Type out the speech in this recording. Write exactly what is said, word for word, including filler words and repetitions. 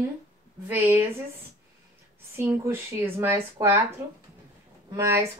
um vezes cinco x mais quatro mais